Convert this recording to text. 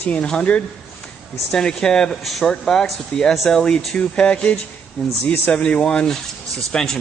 1500 extended cab short box with the SLE2 package and Z71 suspension